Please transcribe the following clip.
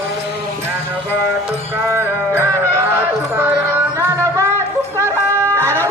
Dnyanoba Tukaram. Dnyanoba Tukaram.